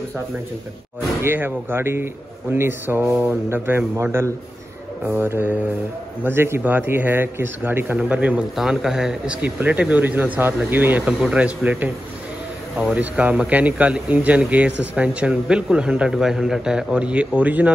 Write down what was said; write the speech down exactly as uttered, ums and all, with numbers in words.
साथ मेंशन कर। और ये है वो गाड़ी उन्नीस सौ नब्बे मॉडल। और मज़े की बात यह है कि इस गाड़ी का नंबर भी मुल्तान का है। इसकी प्लेटें भी ओरिजिनल साथ लगी हुई हैं, कंप्यूटराइज प्लेटें। और इसका mechanical, engine, gear, suspension बिल्कुल hundred by hundred है। और ये ओरिजिनल।